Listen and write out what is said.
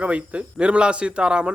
வைத்து நிர்மலா சீதாராமன்.